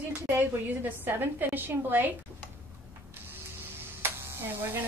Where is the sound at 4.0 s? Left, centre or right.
Right.